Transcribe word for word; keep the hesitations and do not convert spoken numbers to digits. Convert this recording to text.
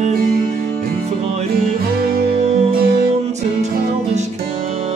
In Freude und in Traurigkeit.